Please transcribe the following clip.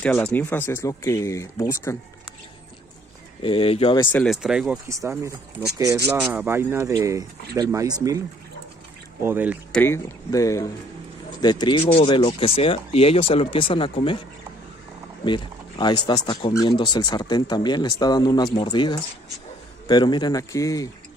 A las ninfas es lo que buscan. Yo a veces les traigo, aquí está, miren, lo que es la vaina del maíz milo o del trigo, de trigo o de lo que sea, y ellos se lo empiezan a comer. Miren, ahí está, está comiéndose el sartén también, le está dando unas mordidas. Pero miren aquí.